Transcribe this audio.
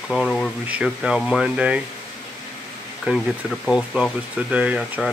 Cloner will be shipped out Monday. Couldn't get to the post office today. I tried